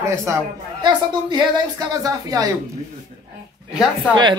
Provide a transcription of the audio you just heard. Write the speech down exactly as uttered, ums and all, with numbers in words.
Pré-sal. Eu só durmo de rede, aí os caras desafiam eu. Já sabe.